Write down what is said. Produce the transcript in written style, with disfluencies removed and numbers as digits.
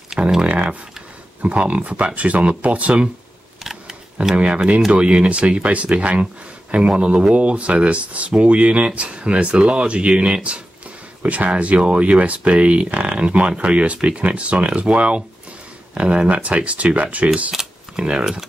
And then we have compartment for batteries on the bottom, and then we have an indoor unit, so you basically hang one on the wall. So there's the small unit and there's the larger unit, which has your USB and micro USB connectors on it as well, and then that takes two batteries in there.